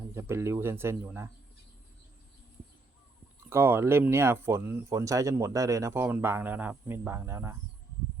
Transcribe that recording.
จะเป็นริ้วเส้นๆอยู่นะ ก็เล่มเนี้ยฝนใช้จนหมดได้เลยนะเพราะมันบางแล้วนะครับ มีดบางแล้วนะ